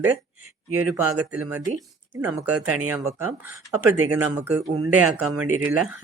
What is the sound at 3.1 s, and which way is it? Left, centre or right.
Speech, centre.